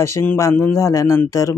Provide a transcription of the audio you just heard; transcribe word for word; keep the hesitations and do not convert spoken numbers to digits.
बाशिंग बांधून झाल्यानंतर.